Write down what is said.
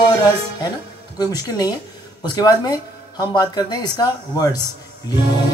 है ना, तो कोई मुश्किल नहीं है। उसके बाद में हम बात करते हैं इसका वर्ड्स। ली।